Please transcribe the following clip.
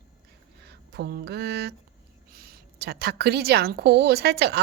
봉긋. 자, 다 그리지 않고 살짝.